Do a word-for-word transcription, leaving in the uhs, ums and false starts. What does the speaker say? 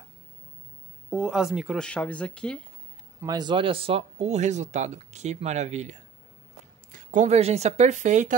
O, as microchaves aqui, mas olha só o resultado, que maravilha. Convergência perfeita.